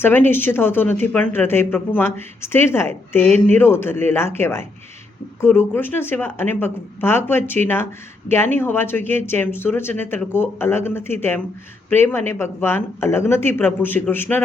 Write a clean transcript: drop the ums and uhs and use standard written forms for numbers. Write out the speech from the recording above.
સમય નિશ્ચિત હોતો નથી, પણ હૃદય પ્રભુમાં સ્થિર થાય તે નિરોધ લીલા કહેવાય. ગુરુ કૃષ્ણ સેવા અને ભાગવતજીના જ્ઞાની હોવા જોઈએ. જેમ સૂરજ અને તડકો અલગ નથી, તેમ પ્રેમ અને ભગવાન અલગ નથી. પ્રભુ શ્રી કૃષ્ણ.